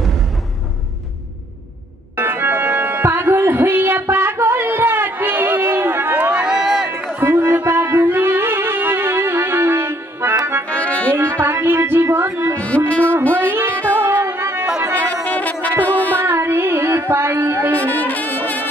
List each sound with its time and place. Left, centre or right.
2.1 s organ: right
6.3 s run: centre
7.2 s music: right
10.7 s music: left
11.1 s music: right
12.5 s music: left
13.3 s music: right
15.2 s music: left
16.2 s music: right
17.7 s brass instrument: left